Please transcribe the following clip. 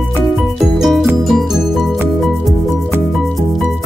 (no speech)